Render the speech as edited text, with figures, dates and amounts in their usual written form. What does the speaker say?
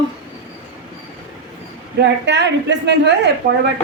ড্রয়ারটা replacement হয়ে পরের বারটা।